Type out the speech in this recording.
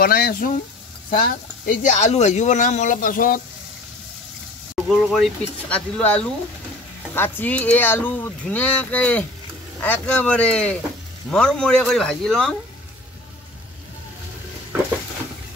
বনাই আছোঁ। চাওক, এই যে আলু ভাজিও বনাম অলপ পাছত। গোল গোল কৰি পিচ কাটিলোঁ আলু, কাটি এই আলু ধুনীয়াকৈ একেবাৰে মৰমৰীয়া কৰি ভাজি ল'ম।